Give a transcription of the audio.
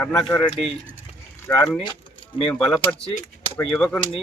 కరుణాకర్ రెడ్డి గారిని మేము బలపరిచి ఒక యువకుడిని.